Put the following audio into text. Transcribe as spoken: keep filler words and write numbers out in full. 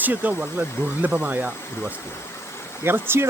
ഇറച്ചിയൊക്കെ വളരെ ദുർലഭമായ ഒരു വസ്തുവാണ്. ഇറച്ചിയുടെ.